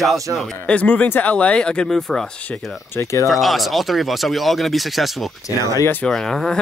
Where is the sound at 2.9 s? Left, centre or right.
Left.